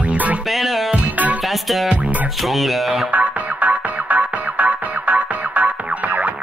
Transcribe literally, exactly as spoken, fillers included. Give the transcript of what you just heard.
Better, faster, stronger.